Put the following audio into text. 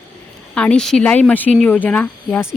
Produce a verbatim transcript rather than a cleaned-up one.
आणि शिलाई मशीन योजना या.